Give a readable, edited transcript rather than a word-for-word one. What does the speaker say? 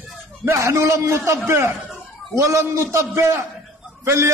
نحن لم نطبع ولن نطبع.